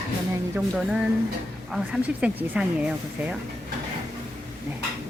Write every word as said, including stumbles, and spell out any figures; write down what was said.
그러면 이 정도는 어, 삼십 센티미터 이상이에요. 보세요. 네.